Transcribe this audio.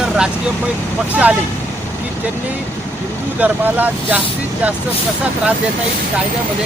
राजकीय पक्ष आले की त्यांनी हिंदू धर्माला जास्तीत जास्त कसा त्रास देता येईल, कायद्यामध्ये.